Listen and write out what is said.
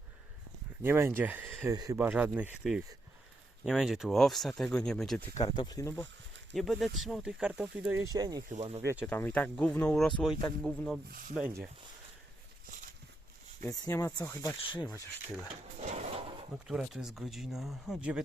Nie będzie chyba żadnych tych. Nie będzie tu owsa tego, nie będzie tych kartofli, no bo nie będę trzymał tych kartofli do jesieni chyba, no wiecie, tam i tak gówno urosło i tak gówno będzie. Więc nie ma co chyba trzymać aż tyle. No która to jest godzina? O,